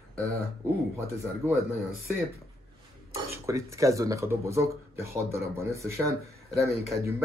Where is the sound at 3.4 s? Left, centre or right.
Centre.